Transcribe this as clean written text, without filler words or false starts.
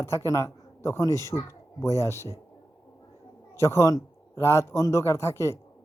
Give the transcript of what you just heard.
থাকে না, তখনই সুখ বয়ে আসে। যখন রাত অন্ধকার থাকে।